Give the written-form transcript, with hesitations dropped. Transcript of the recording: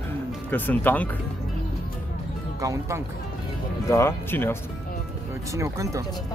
Că sunt tank? Ca un tank. Da? Cine e asta? Cine o cântă?